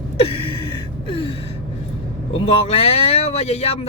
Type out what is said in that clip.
ผมบอกแล้วว่าอย่าย่ำ